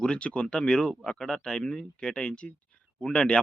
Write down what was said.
గురించి కొంత మీరు అక్కడ టైంని కేటాయించి ఉండండి.